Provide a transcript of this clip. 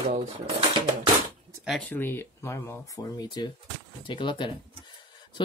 So, you know, it's actually normal for me to take a look at it. So